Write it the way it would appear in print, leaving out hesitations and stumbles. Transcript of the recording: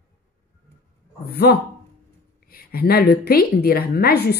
Vent. هنا le P نديره majuscule.